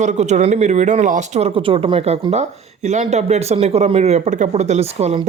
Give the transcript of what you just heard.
వరకు చూడండి. మీరు వీడియోను లాస్ట్ వరకు చూడటమే కాకుండా ఇలాంటి అప్డేట్స్ అన్నీ కూడా మీరు ఎప్పటికప్పుడు తెలుసుకోవాలంటే.